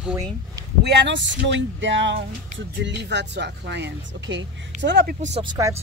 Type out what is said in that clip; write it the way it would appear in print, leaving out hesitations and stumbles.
Going. We are not slowing down to deliver to our clients, okay? So a lot of people subscribe to